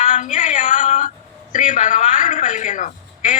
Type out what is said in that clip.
శ్రీ భగవానుడు పలికెను, హే.